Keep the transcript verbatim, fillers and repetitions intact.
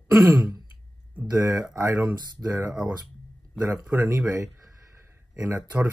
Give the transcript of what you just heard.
The items that I was that I put on eBay, and I totally